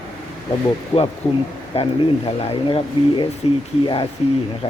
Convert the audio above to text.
ระบบควบคุมการลื่นไถลนะครับ VSC TRC นะครับ